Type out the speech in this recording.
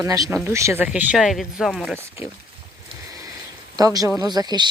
Звісно, дужче захищає від заморозків. Також воно захищає.